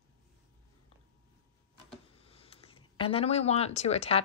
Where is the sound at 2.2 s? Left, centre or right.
Centre.